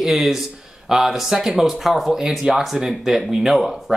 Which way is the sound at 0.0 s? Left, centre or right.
Centre.